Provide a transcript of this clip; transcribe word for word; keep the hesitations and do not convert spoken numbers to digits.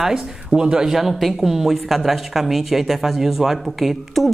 O Android já não tem como modificar drasticamente a interface de usuário, porque tudo